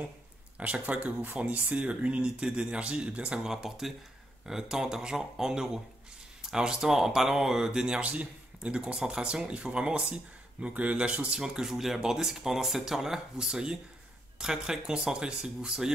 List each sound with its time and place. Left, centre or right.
0.6 s speech: right
3.4 s speech: centre
7.6 s speech: centre
8.0 s speech: right
10.7 s speech: right
11.3 s speech: centre